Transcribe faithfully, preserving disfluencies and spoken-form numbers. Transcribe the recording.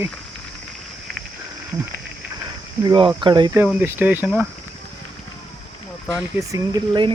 ఇదిగో అక్కడైతే ఉంది స్టేషను. మొత్తానికి సింగిల్ లైన్.